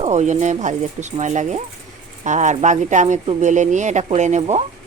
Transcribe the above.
ওই জন্যে ভাজতে একটু সময় লাগে। আর বাকিটা আমি একটু বেলে নিয়ে এটা করে নেব।